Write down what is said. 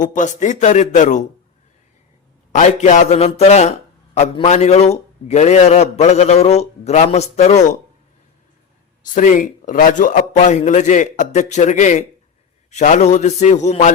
ಉಪಸ್ಥಿತರಿದ್ದರು. ಆಯ್ಕೆಯಾದ ನಂತರ ಅಭಿಮಾನಿಗಳು, ಗೆಳೆಯರ ಬಳಗದವರು, ಗ್ರಾಮಸ್ಥರು ಶ್ರೀ ರಾಜು ಅಪ್ಪ ಹಿಂಗ್ಲಜೆ ಅಧ್ಯಕ್ಷರಿಗೆ ಶಾಲು ಹೊದಿಸಿ ಹೂಮಾಲೆ.